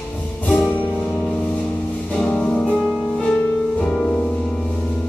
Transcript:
(no speech)